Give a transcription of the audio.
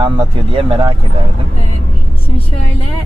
Anlatıyor diye merak ederdim. Evet. Şimdi şöyle.